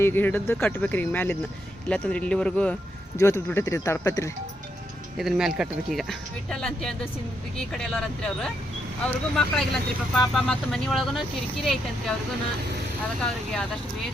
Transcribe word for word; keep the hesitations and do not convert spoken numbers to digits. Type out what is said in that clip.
ಈಗ ಹಿಡಿದು ಕಟ್ಬೇಕ್ರಿ ಈಗ ಮ್ಯಾಲಿದ್ನ, ಇಲ್ಲತ್ತಂದ್ರೆ ಇಲ್ಲಿವರೆಗೂ ಜೋತ್ ಬಿಟ್ಟೈತ್ರಿ ತಡ್ಪತ್ರಿ. ಇದನ್ನ ಮ್ಯಾಲೆ ಕಟ್ಬೇಕು ಈಗ. ವಿಠಲ್ ಅಂತ ಒಂದು ಸಿಂದಗಿ ಕಡೆ ಎಲ್ಲಾರಂತ್ರಿ ಅವ್ರು. ಅವ್ರಿಗೂ ಮಕ್ಕಳಾಗಿಲ್ಲಂತ್ರಿ ಪಾಪ. ಮತ್ತು ಮನಿ ಒಳಗುನು ಕಿರಿಕಿರಿ ಐತಂತ್ರಿ ಅವ್ರಿಗೂನು. ಅದಕ್ಕೆ ಅವ್ರಿಗೆ ಆದಷ್ಟು ಬೇಗ.